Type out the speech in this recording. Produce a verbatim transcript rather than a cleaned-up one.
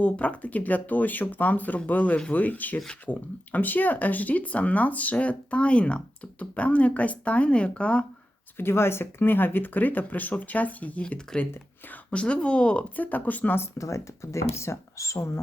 Практиків для того, щоб вам зробили вичітку. А ще жриця в нас ще тайна, тобто певна якась тайна, яка, сподіваюся, книга відкрита, прийшов час її відкрити. Можливо, це також у нас, давайте подивимося, що в нас.